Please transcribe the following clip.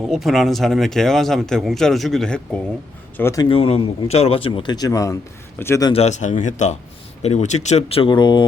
오픈하는 사람이 계약한 사람한테 공짜로 주기도 했고, 저 같은 경우는 뭐 공짜로 받지 못했지만 어쨌든 잘 사용했다. 그리고 직접적으로.